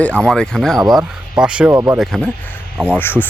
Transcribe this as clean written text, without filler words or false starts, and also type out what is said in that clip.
আমার এখানে আবার পাশেও আবার এখানে আমার।